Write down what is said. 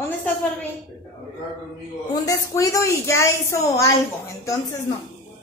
¿Dónde estás, Barbie? Un descuido y ya hizo algo, entonces no.